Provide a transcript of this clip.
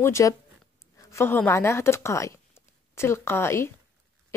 موجب فهو معناها تلقائي، تلقائي.